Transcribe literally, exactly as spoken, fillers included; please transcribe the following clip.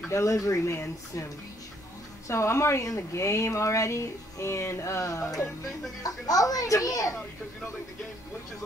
Delivery Man Sim. So I'm already in the game already, and uh, Over here.